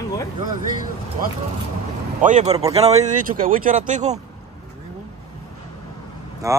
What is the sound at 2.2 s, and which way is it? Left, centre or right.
Speech, centre.